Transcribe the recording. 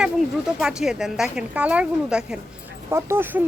এবং দ্রুত পাঠিয়ে দেন। দেখেন কালারগুলো দেখেন কত সুন্দর।